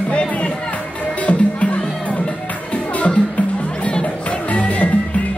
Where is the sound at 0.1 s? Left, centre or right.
Left.